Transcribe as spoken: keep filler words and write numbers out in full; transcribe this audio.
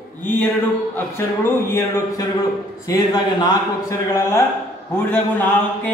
ಈ ಎರಡು ಅಕ್ಷರಗಳು ಈ ಎರಡು ಅಕ್ಷರಗಳು ಸೇರಿದಾಗ ನಾಲ್ಕು ಅಕ್ಷರಗಳಲ್ಲ, ಕೂಡಿದಾಗ ನಾಲ್ಕೇ.